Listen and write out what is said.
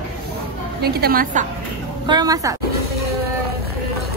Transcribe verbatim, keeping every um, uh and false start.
Jom kita masak. Korang masak.